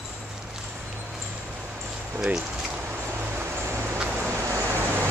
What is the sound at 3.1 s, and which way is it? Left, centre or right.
Vehicle, right.